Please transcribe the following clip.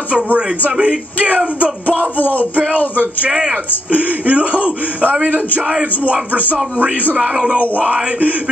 Some rings. I mean, give the Buffalo Bills a chance. You know, I mean, the Giants won for some reason. I don't know why.